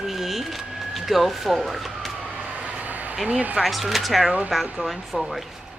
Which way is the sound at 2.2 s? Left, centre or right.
Right.